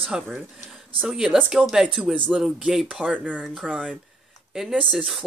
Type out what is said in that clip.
Hovering. So yeah, let's go back to his little gay partner in crime. And this is.